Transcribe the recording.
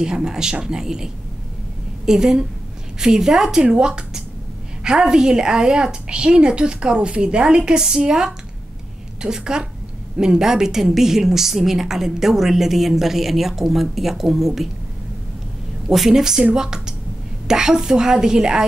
ما أشرنا إليه. إذن في ذات الوقت هذه الآيات حين تذكر في ذلك السياق تذكر من باب تنبيه المسلمين على الدور الذي ينبغي أن يقوموا به، وفي نفس الوقت تحث هذه الآيات.